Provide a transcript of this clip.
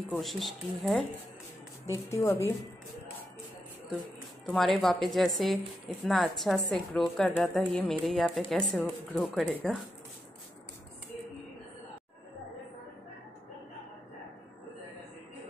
कोशिश की है। देखती हूँ अभी तो तुम्हारे वहाँ पे जैसे इतना अच्छा से ग्रो कर रहा था, ये मेरे यहाँ पे कैसे ग्रो करेगा।